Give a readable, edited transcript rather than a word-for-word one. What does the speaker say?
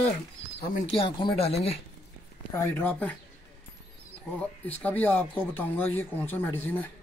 हम इनकी आंखों में डालेंगे, आई ड्रॉप है, तो इसका भी आपको बताऊंगा ये कौन सा मेडिसिन है।